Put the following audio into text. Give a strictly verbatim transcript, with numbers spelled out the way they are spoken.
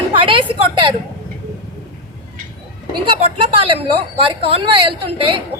పడేసి కొట్టారు. ఇంకా బొట్లపాలెంలో వారి కాన్వాయ్ వెళ్తుంటే.